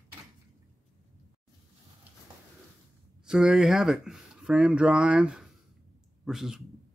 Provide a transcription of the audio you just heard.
So there you have it. Framdrive versus